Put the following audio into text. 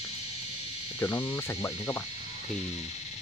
Cho nó sạch bệnh nha các bạn. Thì.